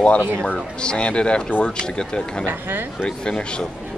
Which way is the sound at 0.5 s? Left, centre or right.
Left.